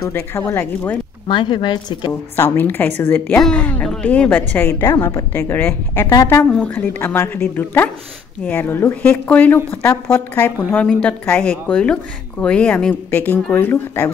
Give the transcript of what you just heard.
দেখাব লাগিবই। My favourite chicken chowmein খাইছোঁ যেতিয়া, আৰু গোটেই বাচ্ছাকেইটা আমাৰ প্ৰত্যেকৰে এটা এটা, মোৰ খালি, আমাৰ খালি দুটা। এয়া ল'লোঁ, শেষ কৰিলোঁ ফটাফট খাই, 15 মিনিটত খাই শেষ কৰিলোঁ। কৰি আমি পেকিং কৰিলোঁ। তাৰপিছত।